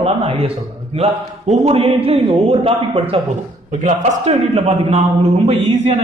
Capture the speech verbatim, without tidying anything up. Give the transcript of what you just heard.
நான் ஐடியா சொல்றேன், ஓகேங்களா? ஒவ்வொரு யூனிட்லையும் நீங்க ஒவ்வொரு டாபிக் படிச்சா போதும், ஓகேங்களா? ஃபர்ஸ்ட் யூனிட்ல பாத்தீங்கன்னா உங்களுக்கு ரொம்ப ஈஸியான.